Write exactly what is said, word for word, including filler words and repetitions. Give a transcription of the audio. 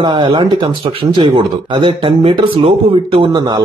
ఎలాంటి కన్స్ట్రక్షన్ చేయకూడదు. అదే టెన్ మీటర్స్ లోపు విడ్త్ ఉన్న నాలా.